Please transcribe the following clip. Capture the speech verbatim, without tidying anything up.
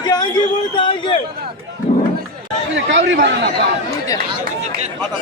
কাউরি ভালো না।